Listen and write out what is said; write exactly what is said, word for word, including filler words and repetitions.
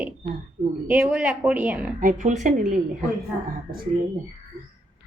હા. એ ઓલા કોડિયામાં. અહીં ફૂલ છે ને, લઈ લે. હા હા, પછી લઈ લે.